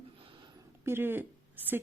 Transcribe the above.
Biri